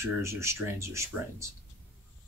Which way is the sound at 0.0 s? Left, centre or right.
Centre.